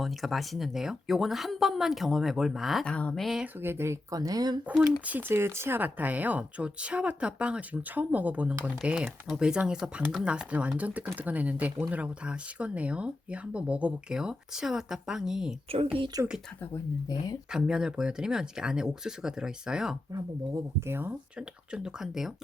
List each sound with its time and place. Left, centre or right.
0.0 s speech: centre
2.8 s speech: centre
3.2 s speech: centre
3.4 s speech: right
4.1 s speech: right
4.7 s speech: centre
5.3 s a woman's voice: right; by 15.5 s centre
16.1 s speech: right
17.5 s speech: centre
20.8 s speech: right
21.3 s speech: centre